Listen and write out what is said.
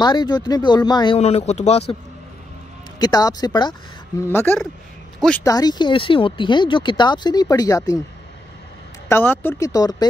हमारे जो इतने भी उलमा हैं उन्होंने खुतबा से, किताब से पढ़ा, मगर कुछ तारीख़ें ऐसी होती हैं जो किताब से नहीं पढ़ी जाती। तवातुर के तौर पे।